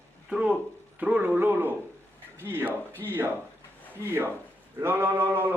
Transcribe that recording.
Tru, trulululu, pio, pio, pio, lo, lo, lo, lo, lo.